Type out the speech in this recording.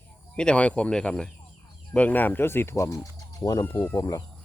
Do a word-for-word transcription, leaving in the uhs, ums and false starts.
มีแต่หอยขมเลยครับนะ เบิ่งน้ำจนสีท่วมหัวน้ำพุผมแล้ว